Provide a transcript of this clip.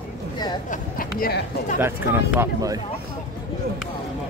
Yeah. That's gonna fuck me.